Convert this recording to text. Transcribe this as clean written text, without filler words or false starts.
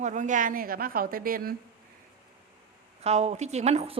งวดบางยานี่ก็มาเขาแต่เด่น เขาที่จริงมัน